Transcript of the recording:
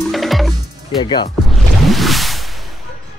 Yeah, go.